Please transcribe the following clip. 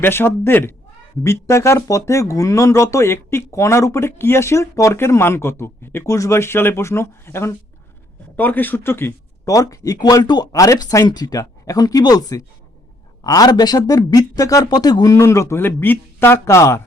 ব্যাসার্ধের বৃত্তাকার পথে ঘূর্ণনরত একটি কণার উপরে ক্রিয়াশীল টর্কের মান কত? 21-22 সালের প্রশ্ন। এখন টর্কের সূত্র কি? Torque equal to R F sine theta. এখন কি বলছে? আর ব্যাসার্ধের বৃত্তাকার পথে ঘূর্ণনরত, হলে বৃত্তাকার।